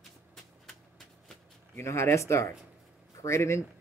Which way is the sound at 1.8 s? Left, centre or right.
Left.